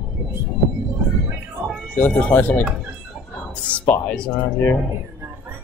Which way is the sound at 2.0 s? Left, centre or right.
Left.